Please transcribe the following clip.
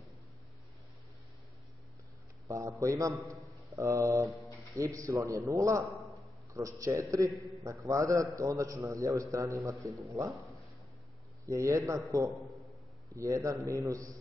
Pa ako imam y je 0 kroz 4 na kvadrat, onda ću na lijevoj strani imati 0, je jednako 1 minus.